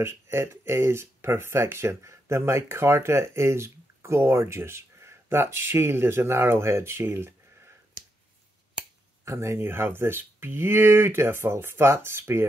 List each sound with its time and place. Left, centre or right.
0.0 s speech: right
9.2 s speech: right